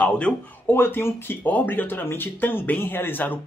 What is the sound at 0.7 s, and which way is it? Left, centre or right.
Speech, left.